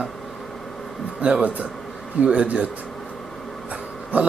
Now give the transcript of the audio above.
بنه وطن، you idiot. حالا.